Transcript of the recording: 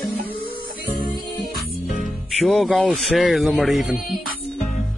Pure gold serial number even.